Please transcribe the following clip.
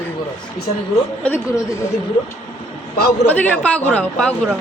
পিছনে ঘুরো। ওদিক ঘুরো, ওদিক। ওদিক ঘুরো, পাও ঘুরো। ওদিকে পা ঘুরাও, পা ঘুরাও।